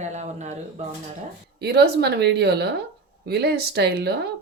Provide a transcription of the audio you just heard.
ఎలా ఉన్నారు? బాగున్నారా? ఈరోజు మన వీడియోలో విలేజ్ స్టైల్లో